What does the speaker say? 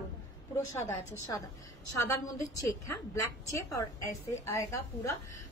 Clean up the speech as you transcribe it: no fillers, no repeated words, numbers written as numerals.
পুরো সাদা আছে, সাদা, সাদার মধ্যে চেক, হ্যাঁ, ब्लैक चेक और ऐसे आएगा पूरा।